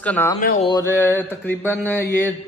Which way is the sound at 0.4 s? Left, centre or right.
Left.